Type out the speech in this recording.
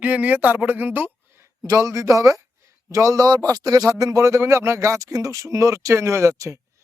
নিয়ে তারপরে কিন্তু জল দিতে হবে। জল দেওয়ার 5 থেকে 7 দিন পরে দেখবেন যে আপনার গাছ কিন্তু সুন্দর চেঞ্জ হয়ে যাচ্ছে।